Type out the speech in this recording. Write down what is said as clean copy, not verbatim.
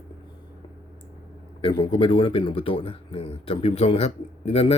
เป็นผมก็ไม่รู้นะเป็นหลวงปู่โตะนะจำพิมพ์ทรงนะครับนี่ด้านหน้า